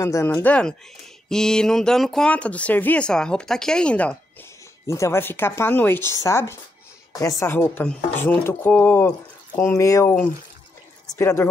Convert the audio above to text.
Andando, andando. E não dando conta do serviço, ó. A roupa tá aqui ainda, ó. Então vai ficar pra noite, sabe? Essa roupa, junto com o meu aspirador.